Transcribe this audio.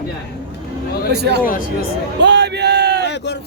ওই।